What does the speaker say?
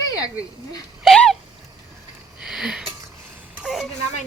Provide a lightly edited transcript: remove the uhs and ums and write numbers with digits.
Agree. নামাই।